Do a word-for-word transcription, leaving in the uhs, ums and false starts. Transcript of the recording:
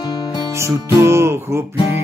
Σου το έχω πει.